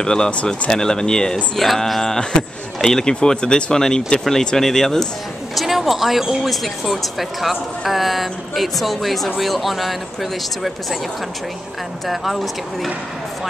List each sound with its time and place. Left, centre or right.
0.0 s speech: centre
0.3 s speech: left
0.7 s speech: centre
5.5 s speech: centre
12.1 s speech: centre